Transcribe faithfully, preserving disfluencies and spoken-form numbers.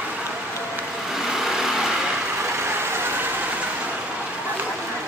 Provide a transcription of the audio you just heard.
(no speech)